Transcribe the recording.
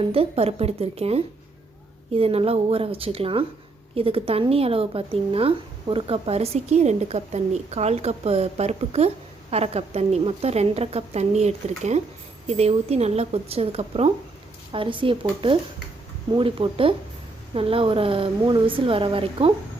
வந்து பருப்பு எடுத்திருக்கேன். இதை நல்லா ஊற வச்சுக்கலாம். இதுக்கு தண்ணி அளவு பார்த்திங்கன்னா 1 கப் அரிசிக்கு 2 கப் தண்ணி, 1/4 கப் பருப்புக்கு அரை கப் தண்ணி, மொத்தம் 2.5 கப் தண்ணி எடுத்திருக்கேன். இதை ஊற்றி நல்லா கொதிச்சதுக்கப்புறம் அரிசியை போட்டு மூடி போட்டு நல்லா ஒரு 3 விசில் வர வரைக்கும்.